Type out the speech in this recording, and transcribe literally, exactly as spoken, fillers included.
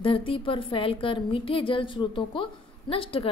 धरती पर फैलकर मीठे जल स्रोतों को नष्ट कर।